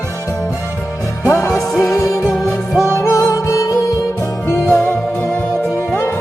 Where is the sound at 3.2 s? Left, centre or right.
Left.